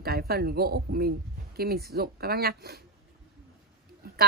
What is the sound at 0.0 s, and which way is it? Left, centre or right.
Speech, right.